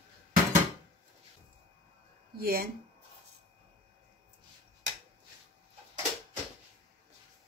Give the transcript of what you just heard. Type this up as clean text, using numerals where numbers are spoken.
盐。